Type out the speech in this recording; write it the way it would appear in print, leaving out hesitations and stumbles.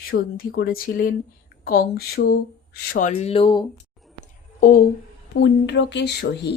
সন্ধি করেছিলেন কংস, শল্য ও পুণ্ড্রকের সহিত।